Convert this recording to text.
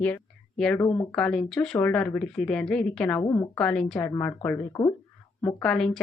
2.75 ಇಂಚು shoulder ಬಿಡ್ತಿದೆ ಅಂದರೆ ಇದಕ್ಕೆ ನಾವು 3/4 ಇಂಚ್ ಆ್ಯಡ್ ಮಾಡ್ಕೊಳ್ಬೇಕು. 3/4 ಇಂಚ್.